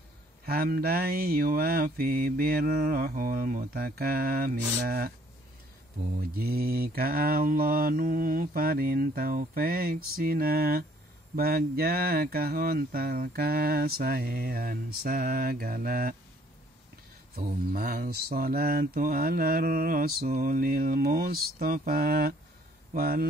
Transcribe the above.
Hamdan yuwafi birruhul mutakamila. Puji ka Allah nu parin taufik sina, bagja kahontal kasaean sagala. Thumma salatu ala rasulil mustafa. Wal.